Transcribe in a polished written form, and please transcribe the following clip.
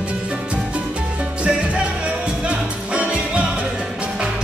Se rebusca, maniguabe.